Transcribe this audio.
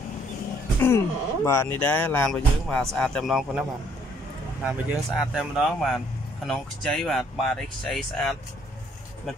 បាទនេះដែរឡានរបស់យើងបាទស្អាតតែម្ដងប៉ុណ្ណាបាទឡានរបស់យើងស្អាតតែម្ដងបាទក្នុងខ្ចីបាទបាទអីខ្ចីស្អាត។